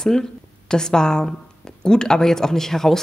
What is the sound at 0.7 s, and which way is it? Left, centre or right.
Speech, centre.